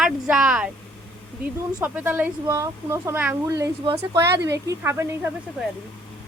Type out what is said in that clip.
যায়। দিদুন সপেতা লেইসব, কোনো সময় আঙুর লেইসব, সে কয়া দিবে কি খাবে নেই খাবে, সে কয়া দিবে।